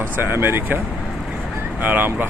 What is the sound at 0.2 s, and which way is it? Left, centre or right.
Speech, right.